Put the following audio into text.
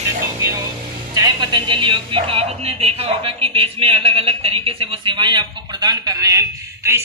हो गया हो, चाहे पतंजलि योगपीठ हो, आपने देखा होगा कि देश में अलग अलग तरीके से वो सेवाएं आपको प्रदान कर रहे हैं। तो इस